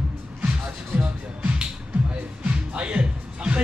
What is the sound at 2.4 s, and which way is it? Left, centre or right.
Music, right.